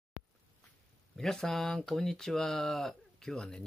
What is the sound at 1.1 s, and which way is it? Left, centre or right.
Speech, centre.